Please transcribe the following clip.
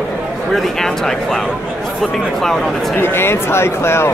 We're the anti-cloud, flipping the cloud on its head. The anti-cloud.